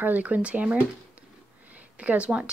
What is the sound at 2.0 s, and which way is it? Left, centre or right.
Speech, right.